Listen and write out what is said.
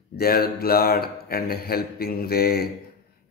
Their glad and helping ray.